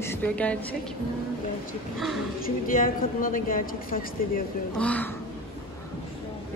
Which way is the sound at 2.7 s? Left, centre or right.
Left.